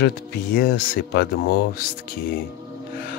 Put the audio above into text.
Пьесы подмостки.